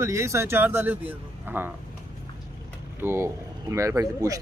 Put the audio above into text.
यही सारे चार दालें होती हैं। हाँ, तो उमैर भाई से पूछते।